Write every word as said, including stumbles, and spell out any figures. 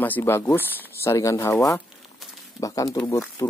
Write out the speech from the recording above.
Masih bagus, saringan hawa, bahkan turbo turbo.